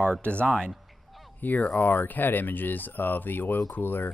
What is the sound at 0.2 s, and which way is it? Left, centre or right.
Speech, left.